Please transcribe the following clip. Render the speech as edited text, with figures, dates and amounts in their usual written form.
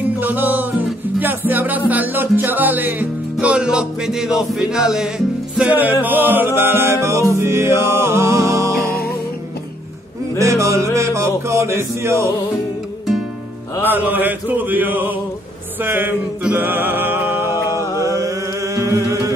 Dolor, ya se abrazan los chavales con los pitidos finales, se desborda la emoción. Devolvemos conexión a los estudios centrales.